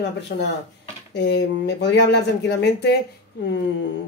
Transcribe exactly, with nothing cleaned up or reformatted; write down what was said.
Una persona, eh, me podría hablar tranquilamente. Mmm,